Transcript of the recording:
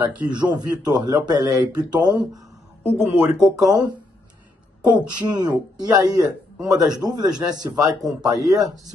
Aqui João Vitor, Léo Pelé e Piton, Hugo Moura e Cocão, Coutinho, e aí uma das dúvidas, né, se vai com o Payet, se